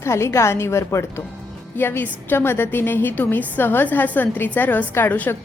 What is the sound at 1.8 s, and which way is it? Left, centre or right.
A woman's voice, left.